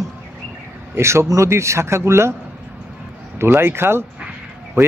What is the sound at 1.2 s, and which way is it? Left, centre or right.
Speech, right.